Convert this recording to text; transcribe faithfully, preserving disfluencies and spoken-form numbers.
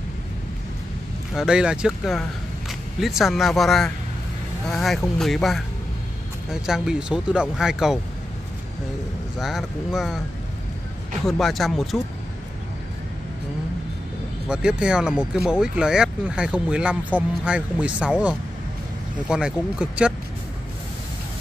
À, đây là chiếc uh, Nissan Navara hai không một ba, trang bị số tự động hai cầu, giá cũng hơn ba trăm một chút. Và tiếp theo là một cái mẫu ích lờ ét hai không một lăm form hai không một sáu rồi. Con này cũng cực chất.